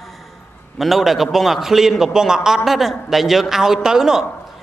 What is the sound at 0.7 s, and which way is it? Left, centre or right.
A man's voice, centre.